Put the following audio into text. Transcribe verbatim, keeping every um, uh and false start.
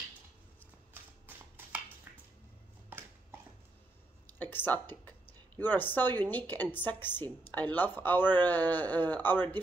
Exotic. You are so unique and sexy. I love our uh, uh, our.